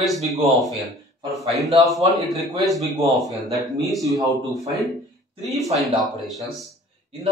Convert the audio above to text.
Big O of n. For find of 1, it requires big O of n. That means you have to find 3 find operations. In the